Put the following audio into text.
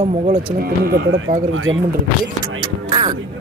முகலட்சணம் துணி கட்டோட பார்க்குறதுக்கு ஜம்முன்னு இருக்குது.